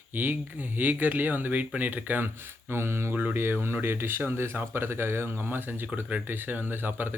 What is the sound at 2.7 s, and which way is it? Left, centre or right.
Speech, right.